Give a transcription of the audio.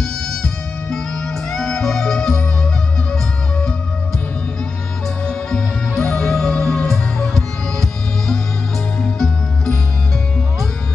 (no speech)